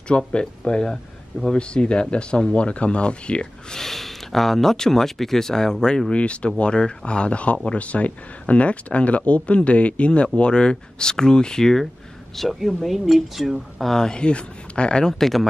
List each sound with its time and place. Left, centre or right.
0.3 s speech: left
3.7 s speech: centre
6.1 s speech: left; by 11.9 s centre
12.4 s speech: centre
13.9 s speech: centre
15.1 s speech: centre